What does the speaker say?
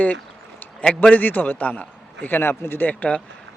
একবারে দিতে হবে তা না। এখানে আপনি যদি একটা